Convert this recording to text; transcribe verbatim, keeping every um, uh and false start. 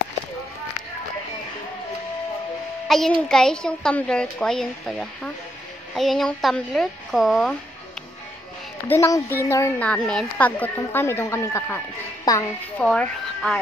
Ayun guys, yung tumbler ko. Ayun pala, ha? Ayun yung tumbler ko. Doon ang dinner namin. Pag gutom kami, doon kami kakain. Pang four hours.